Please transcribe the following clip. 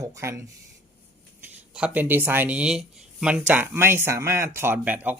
6000 ถ้าเป็นดีไซน์นี้มันจะไม่สามารถถอดแบตออก